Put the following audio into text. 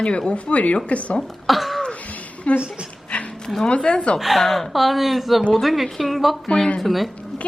아니 왜 오프윌 이렇게 써? 너무 센스 없다. 아니 진짜 모든 게 킹받 포인트네.